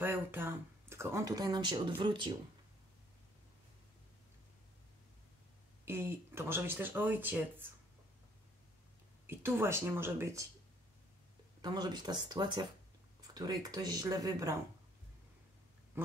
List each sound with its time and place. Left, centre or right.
0.0 s speech: centre
5.9 s speech: centre
9.3 s speech: centre
11.6 s speech: centre